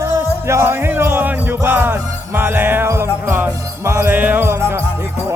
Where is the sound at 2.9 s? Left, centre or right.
Right.